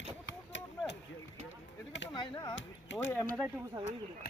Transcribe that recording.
এদিকে তো নাই না। ওই এমনি যাইতে স্যার, ওইগুলো।